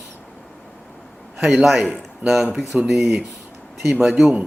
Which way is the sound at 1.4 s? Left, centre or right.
Centre.